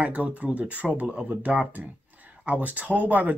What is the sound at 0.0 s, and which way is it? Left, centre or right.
Speech, right.